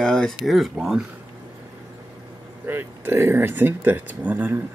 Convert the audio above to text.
Guys, here's one. Right there. I think that's one. I don't.